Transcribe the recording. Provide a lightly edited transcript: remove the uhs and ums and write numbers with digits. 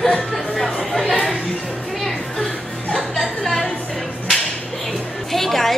Come here. That's what I was doing. Hey guys.